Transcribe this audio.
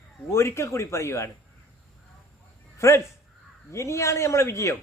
ഒരിക്കൽ കൂടി പറയുകയാണ് ഫ്രണ്ട്സ്, ഇനിയാണ് നമ്മളെ വിജയം.